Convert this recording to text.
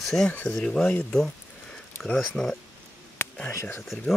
Созревает до красного. Сейчас оторвем.